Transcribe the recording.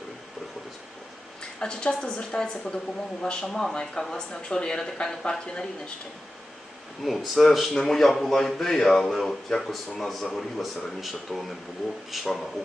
Приходить купувати. А чи часто звертається по допомогу ваша мама, яка власне очолює радикальну партію на Рівненщині? Ну, це ж не моя була ідея, але от якось вона загорілася, раніше того не було, пішла на